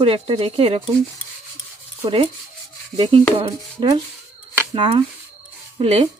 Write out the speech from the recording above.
করে একটা রেখে এরকম করে বেকিং পাউডার না হলে।